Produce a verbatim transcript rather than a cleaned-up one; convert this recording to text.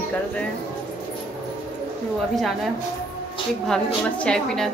निकल रहे हैं, तो अभी जाना है एक भाभी को बस चाय पीना।